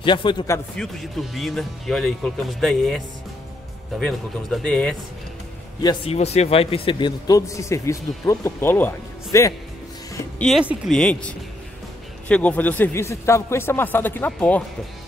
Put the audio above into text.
Já foi trocado filtro de turbina. E olha aí, colocamos da ES. Tá vendo? Colocamos da DS. E assim você vai percebendo todo esse serviço do protocolo Águia, certo? E esse cliente chegou a fazer o serviço e estava com esse amassado aqui na porta.